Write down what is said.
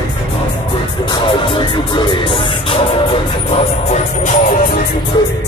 Break the house real bad. I'ma break the house real bad.